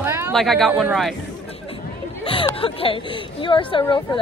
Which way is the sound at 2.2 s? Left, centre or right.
Centre.